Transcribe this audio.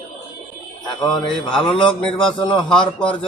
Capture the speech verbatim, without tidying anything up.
এখন এই ভালো লোক নির্বাচন হওয়ার পর।